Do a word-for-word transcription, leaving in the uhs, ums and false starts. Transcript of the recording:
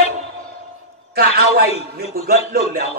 Ka awai ni pegat lun le Allah.